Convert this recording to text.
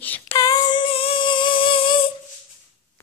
Bye.